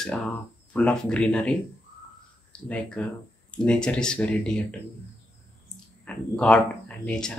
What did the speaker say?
Full of greenery, like nature is very dear to me, and God and nature.